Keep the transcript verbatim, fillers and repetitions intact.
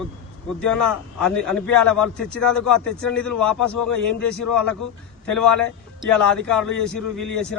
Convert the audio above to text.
ఉద్యోగ అని అనిపించాలి. వాళ్ళు తెచ్చినందుకు ఆ తెచ్చిన నిధులు వాపసు పోగా ఏం చేసిరో వాళ్ళకు తెలియాలి. ఇవాళ అధికారులు చేసిర్రు, వీళ్ళు చేసిర్రు.